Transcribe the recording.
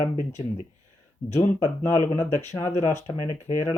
ఆరంభించింది. జూన్ 14న దక్షిణాది రాష్ట్రమైన కేరళ.